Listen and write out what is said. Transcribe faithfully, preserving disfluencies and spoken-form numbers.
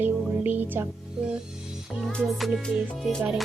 ഉള്ളി, ചപ്പ്, ഇഞ്ചി വെളുത്തുള്ളി പേസ്റ്റ് കാര്യങ്ങൾ.